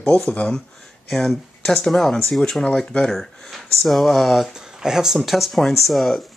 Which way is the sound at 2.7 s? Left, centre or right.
Centre.